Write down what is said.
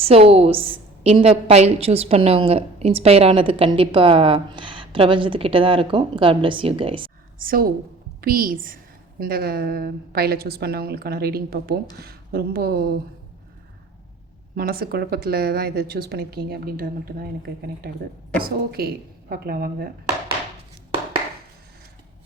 So இந்த file choose பண்ணவங்க inspire ஆனது கண்டிப்பாக பிரபஞ்சத்துக்கிட்ட தான் இருக்கும். God bless you guys. So peace, இந்த பைலை சூஸ் பண்ணவங்களுக்கான ரீடிங் பார்ப்போம். ரொம்ப மனசு குழப்பத்தில் தான் இதை சூஸ் பண்ணியிருக்கீங்க அப்படின்றது மட்டும் தான் எனக்கு கனெக்ட் ஆகுது. ஸோ ஓகே, பார்க்கலாம் வாங்க.